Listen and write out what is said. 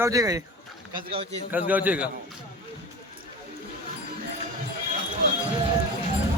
गावचे का हे? कसगावचे का?